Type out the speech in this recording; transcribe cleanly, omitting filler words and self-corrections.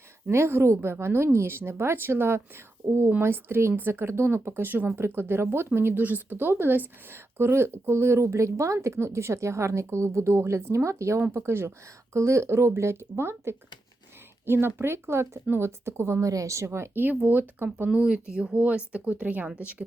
Не грубе, воно ніжне. Бачила у майстринь за кордону, покажу вам приклади робот. Мені дуже сподобалось, коли роблять бантик. Ну, дівчат, я гарний, коли буду огляд знімати, я вам покажу. Коли роблять бантик, і, наприклад, ну, от з такого мережева, і от компонують його з такою трояндочкою.